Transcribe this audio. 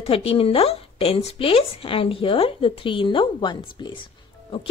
13 in the tens place and here the 3 in the ones place. Okay.